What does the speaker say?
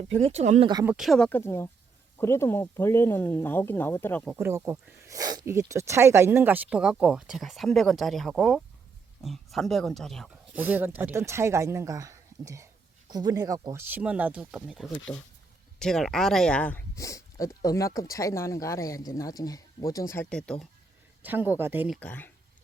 병해충 없는 거 한번 키워봤거든요. 그래도 뭐 벌레는 나오긴 나오더라고. 그래갖고 이게 좀 차이가 있는가 싶어갖고 제가 300원짜리 하고 300원짜리 하고 500원짜리 어떤 차이가 있는가 이제 구분해갖고 심어 놔둘 겁니다. 이걸 또 제가 알아야 얼마큼 차이 나는 거 알아야 이제 나중에 모종 살 때도 참고가 되니까.